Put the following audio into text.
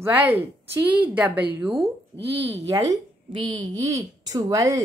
12, TWELVE, 12.